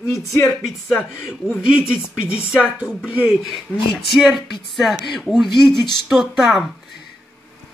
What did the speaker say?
Не терпится увидеть 50 рублей. Не терпится увидеть, что там.